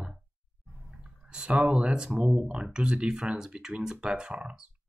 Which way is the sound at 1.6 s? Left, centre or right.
Right.